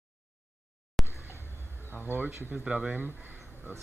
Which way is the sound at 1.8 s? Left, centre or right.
Right.